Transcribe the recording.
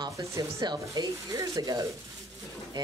Office himself 8 years ago.